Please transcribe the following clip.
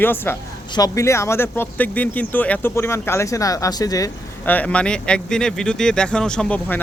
ভিউয়ার্সরা, সব মিলিয়ে আমাদের প্রত্যেক দিন কিন্তু এত পরিমাণ কালেকশন আসে যে মানে একদিনে ভিডিও দিয়ে দেখানো সম্ভব হয় না।